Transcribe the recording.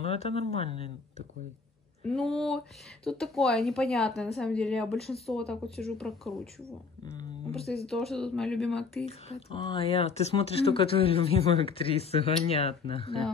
Ну, это нормальный такой. Ну, тут такое непонятное, на самом деле. Я большинство вот так вот сижу, прокручиваю. Ну, просто из-за того, что тут моя любимая актриса. Поэтому. А, ты смотришь только твою любимую актрису, понятно. Да.